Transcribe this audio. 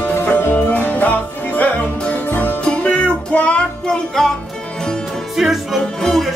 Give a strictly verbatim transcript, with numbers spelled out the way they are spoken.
Pergunta à solidão do meu quarto alugado se as loucuras.